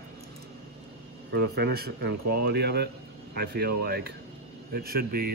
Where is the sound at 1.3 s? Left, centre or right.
Right.